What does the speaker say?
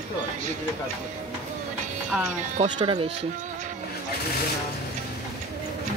আর কষ্টটা বেশি।